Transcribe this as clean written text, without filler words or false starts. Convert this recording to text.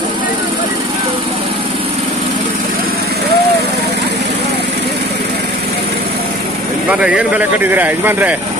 ಯಜಮಾನ್ರೆ, ಏನ್ ಬೆಲೆ ಕಟ್ಟಿದ್ದೀರಾ ಯಜಮಾನ್ರೆ?